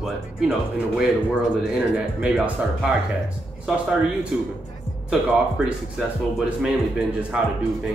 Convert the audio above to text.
But, you know, in the way of the world of the internet, maybe I'll start a podcast. So I started YouTubing. Took off, pretty successful, but it's mainly been just how to do things.